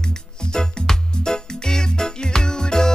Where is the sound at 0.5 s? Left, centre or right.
Left.